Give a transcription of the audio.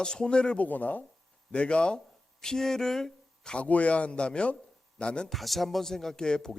손해를 보거나 내가 피해를 각오해야 한다면 나는 다시 한번 생각해 보겠다.